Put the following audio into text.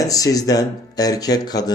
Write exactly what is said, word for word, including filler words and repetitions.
Ben sizden erkek kadın.